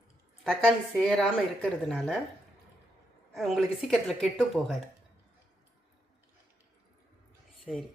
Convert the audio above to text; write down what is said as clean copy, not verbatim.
தக்காளி சேராமல் இருக்கிறதுனால உங்களுக்கு சீக்கிரத்தில் கெட்டும் போகாது. சரி.